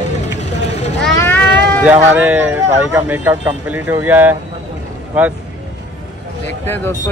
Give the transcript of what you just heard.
ये हमारे भाई का मेकअप कंप्लीट हो गया है। बस देखते हैं दोस्तों।